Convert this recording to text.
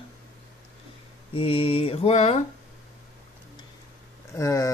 E Juan.